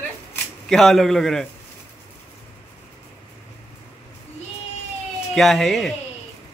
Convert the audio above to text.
क्या अलग लग रहा है? क्या है ये?